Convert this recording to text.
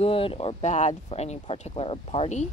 Good or bad for any particular party.